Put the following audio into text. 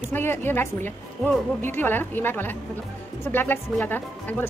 इसमें ये मैट सिमड़ी है, वो ग्लिटरी वाला है ना, ये मैट वाला है, मतलब इसमें ब्लैक ब्लैक सिमड़ी आता है एंड बहुत।